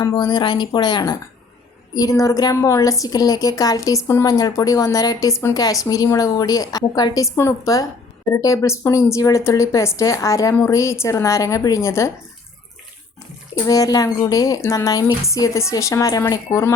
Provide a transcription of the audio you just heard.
പോകുന്നത് Irani പോളയാണ്. 200 gram boneless ചിക്കനിലേക്ക് 1/4 teaspoon മഞ്ഞൾപ്പൊടി, 1.5 ടീസ്പൂൺ കാശ്മീരി മുളക് പൊടി, 3/4 ടീസ്പൂൺ ഉപ്പ്, 1 ടേബിൾ സ്പൂൺ ഇഞ്ചി വെളുത്തുള്ളി പേസ്റ്റ്, അരമുറി ചെറുനാരങ്ങ പിഴിഞ്ഞത്, ഇവയെല്ലാം കൂടി നന്നായി മിക്സ് ചെയ്ത ശേഷം അരമണിക്കൂർ.